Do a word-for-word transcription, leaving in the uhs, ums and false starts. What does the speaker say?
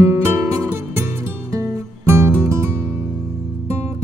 (no speech)